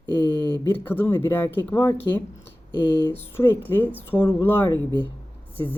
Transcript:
Bir kadın ve bir erkek var ki sürekli sorgular gibi sizi.